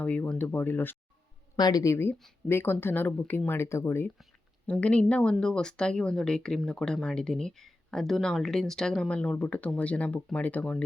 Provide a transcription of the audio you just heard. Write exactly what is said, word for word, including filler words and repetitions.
ಈ ಒಂದು body lotion ಮಾಡಿದ್ದೀವಿ. ಬೇಕು ಅಂತ ಅನ್ನೋರು ಬುಕ್ಕಿಂಗ್ ಮಾಡಿ ತಗೊಳ್ಳಿ. ಹಾಗೆಯೇ ಇನ್ನೂ ಒಂದು ಹೊಸ್ದಾಗಿ ಒಂದು ಡೇ ಕ್ರೀಮ್ನ ಕೂಡ ಮಾಡಿದ್ದೀನಿ. ಅದನ್ನು ಆಲ್ರೆಡಿ ಇನ್ಸ್ಟಾಗ್ರಾಮಲ್ಲಿ ನೋಡಿಬಿಟ್ಟು ತುಂಬ ಜನ ಬುಕ್ ಮಾಡಿ ತೊಗೊಂಡು.